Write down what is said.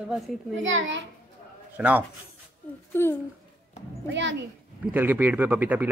बस इतना ही। सुनाओ। पीतल के पेड़ पे पपीता पीला।